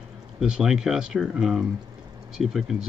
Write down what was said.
This Lancaster, see if I can